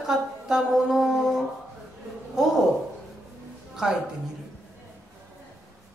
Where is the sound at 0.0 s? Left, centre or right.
Centre.